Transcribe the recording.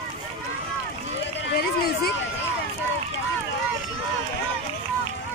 Where is music?